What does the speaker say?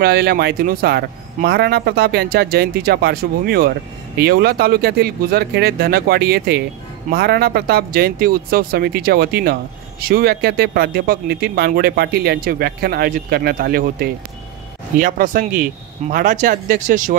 मिळालेल्या माहितीनुसार महाराणा प्रताप यांच्या जयंतीच्या पार्श्वभूमीवर येवला तालुक्यातील गुजरखेडे धनकवाडी येथे महाराणा प्रताप जयंती उत्सव समितीच्या वतीनं शिवव्याख्याते प्राध्यापक नितीन बानगुडे पाटील यांचे व्याख्यान आयोजित करण्यात आले होते. या प्रसंगी म्हाडाचे अध्यक्ष शिवाजी.